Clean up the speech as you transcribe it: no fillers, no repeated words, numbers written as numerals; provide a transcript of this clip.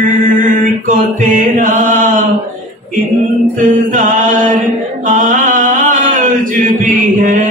को तेरा इंतजार आज भी है।